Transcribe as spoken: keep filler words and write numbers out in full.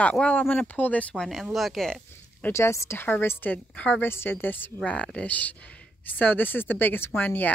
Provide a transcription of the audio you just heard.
Thought, well, I'm gonna pull this one, and look it. I just harvested harvested this radish. So this is the biggest one yet.